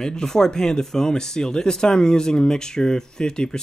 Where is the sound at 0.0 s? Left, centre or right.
Centre.